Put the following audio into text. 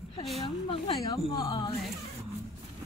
係咁掹，係咁剝啊！我哋。